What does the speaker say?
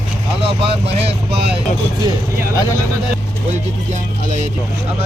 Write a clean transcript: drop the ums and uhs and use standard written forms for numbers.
હાલો ભાઈ મહેશભાઈ છે. હાલો, ઓલી જીતી ગયા. હાલો.